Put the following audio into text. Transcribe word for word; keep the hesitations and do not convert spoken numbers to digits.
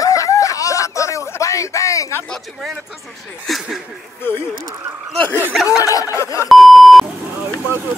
Oh, I thought it was bang, bang. I thought you ran into some shit. Look, he, look, he doing that. Oh, you might as well.